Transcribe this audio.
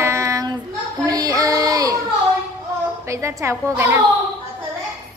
Huy ơi. Vậy ra chào cô cái nào.